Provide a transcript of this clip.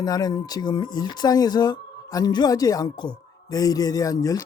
나는 지금 일상에서 안주하지 않고 내일에 대한